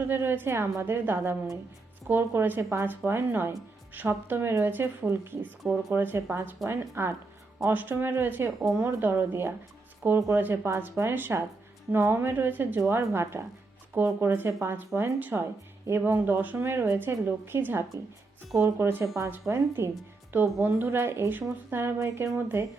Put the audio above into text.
রয়েছে আমাদের দাদামণি, স্কোর করেছে 5.9। সপ্তমে রয়েছে ফুলকি, স্কোর করেছে 5.8। অষ্টমে রয়েছে ওমর দরদিয়া, স্কোর করেছে 5.7। নবমে রয়েছে জোয়ার ভাটা, স্কোর করেছে 5.6 এবং দশমে রয়েছে লক্ষ্মী ঝাঁপি, স্কোর করেছে 5.3। তো বন্ধুরা, এই সমস্ত ধারাবাহিকের মধ্যে